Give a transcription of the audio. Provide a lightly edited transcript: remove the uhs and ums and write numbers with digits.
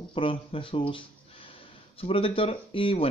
protector. Y bueno.